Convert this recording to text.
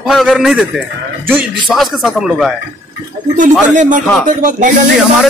अगर नहीं देते हैं, जो विश्वास के साथ हम लोग आए हैं। तो निकलने के बाद हमारे।